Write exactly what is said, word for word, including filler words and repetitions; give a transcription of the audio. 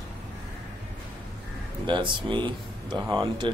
That's me, the haunted.